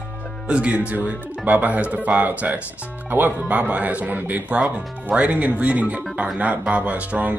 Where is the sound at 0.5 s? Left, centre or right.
Right.